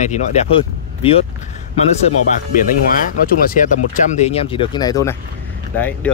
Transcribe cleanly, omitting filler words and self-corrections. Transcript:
Này thì nó đẹp hơn. Vios mang nước sơn màu bạc, biển Thanh Hóa. Nói chung là xe tầm 100 thì anh em chỉ được như này thôi này. Đấy, được.